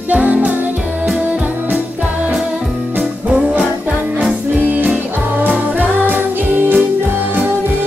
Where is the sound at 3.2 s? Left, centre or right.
Centre.